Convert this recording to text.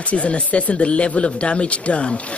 And assessing the level of damage done.